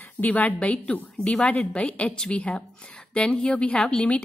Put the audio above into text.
Divided by 2 divided by h we have. Then here we have limit.